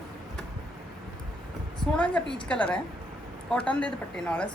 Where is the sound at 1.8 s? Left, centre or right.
Centre.